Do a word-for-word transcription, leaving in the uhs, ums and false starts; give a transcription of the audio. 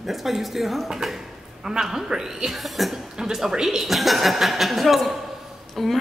That's why you still hungry. I'm not hungry. I'm just overeating. So.